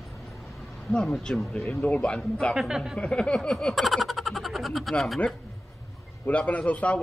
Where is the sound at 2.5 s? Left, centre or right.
Centre.